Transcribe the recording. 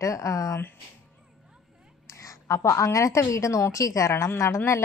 അപ്പോൾ അങ്ങനത്തെ വീട് നോക്കി കയറണം. നടന്നല്ല.